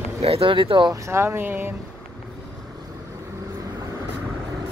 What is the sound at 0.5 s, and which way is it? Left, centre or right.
Speech, right.